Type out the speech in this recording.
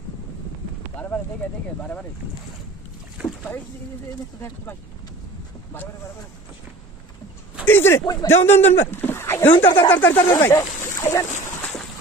বারে বারে দেখে দেখে বারে বারে ভাই, বারে বারে বারে বারে। এই যে দেখুন দেখুন দেখুন দেখুন, তার তার তার তার তার ভাই।